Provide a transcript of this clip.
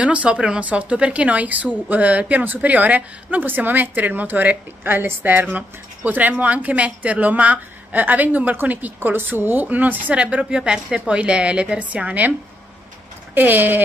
Uno sopra e uno sotto, perché noi su piano superiore non possiamo mettere il motore all'esterno. Potremmo anche metterlo, ma avendo un balcone piccolo su non si sarebbero più aperte poi le persiane. E